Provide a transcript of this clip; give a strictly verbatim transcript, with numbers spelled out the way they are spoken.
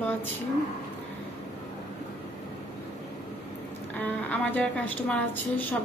আছি। আমার যারা কাস্টমার আছে সব।